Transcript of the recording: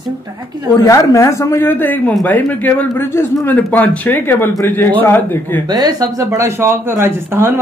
और यार मैं समझ रहा था एक मुंबई में केबल ब्रिज है, इसमें मैंने 5-6 केबल ब्रिज एक साथ देखे। बे सबसे बड़ा शौक तो राजस्थान।